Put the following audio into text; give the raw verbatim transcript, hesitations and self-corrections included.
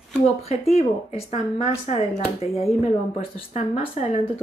Tu objetivo está más adelante, y ahí me lo han puesto, está más adelante tu